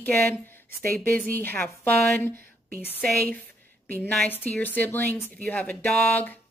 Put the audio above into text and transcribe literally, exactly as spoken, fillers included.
Weekend. Stay busy, have fun, be safe, be nice to your siblings. If you have a dog,